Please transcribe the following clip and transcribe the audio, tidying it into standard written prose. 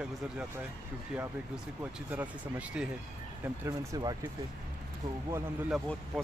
गुजर जाता है, क्योंकि आप एक दूसरे को अच्छी तरह से समझते हैं, टेम्परामेंट से वाकिफ़ है, तो वो अल्हम्दुलिल्लाह बहुत।